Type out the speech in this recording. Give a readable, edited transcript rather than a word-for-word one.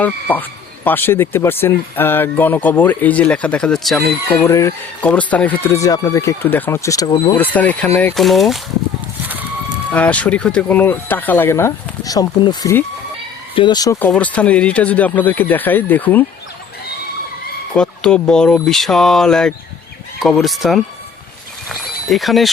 পাশে দেখতে পাচ্ছেন গণকবর, এই যে লেখা দেখা যাচ্ছে। আমি কবরস্থানের ভিতরে যে আপনাদেরকে একটু দেখানোর চেষ্টা করব। কবরস্থান এখানে কোনো শরিক হতে কোনো টাকা লাগে না, সম্পূর্ণ ফ্রি। প্রিয় দর্শক, কবরস্থানের এরিয়াটা যদি আপনাদেরকে দেখাই, দেখুন কত বড় বিশাল এক কবরস্থান। এখানে।